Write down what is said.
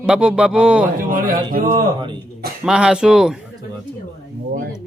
બાપુ બાપુ. માં હાસુ.